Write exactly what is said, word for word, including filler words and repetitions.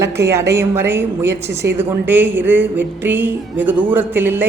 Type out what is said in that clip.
இலக்கை அடையும் வரை முயற்சி செய்து கொண்டே இரு. வெற்றி வெகு தூரத்தில் இல்லை.